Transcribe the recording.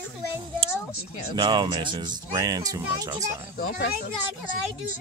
Window. You can't open No, Mason, it's raining too much outside. Don't press those. Can I do